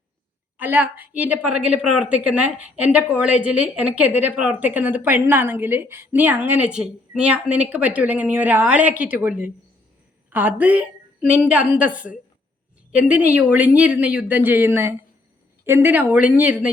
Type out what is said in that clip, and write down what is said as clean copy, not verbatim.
അല്ല, ഇതിന്റെ പിറകിൽ പ്രവർത്തിക്കുന്ന, എന്റെ കോളേജിൽ എനിക്കെതിരെ പ്രവർത്തിക്കുന്നത് പെണ്ണാണെങ്കിൽ നീ അങ്ങനെ ചെയ്. നിനക്ക് പറ്റൂലെങ്കിൽ നീ ഒരാളെ ആക്കിയിട്ട് കൊല്ല്. അത് നിന്റെ അന്തസ്സ്. എന്തിനാ ഈ ഒളിഞ്ഞിരുന്ന് യുദ്ധം ചെയ്യുന്നത്? എന്തിനാ ഒളിഞ്ഞിരുന്ന്?